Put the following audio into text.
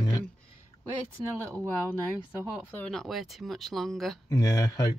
Been waiting a little while now, so hopefully we're not waiting much longer. Yeah,